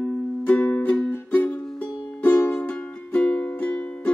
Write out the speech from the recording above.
(no speech)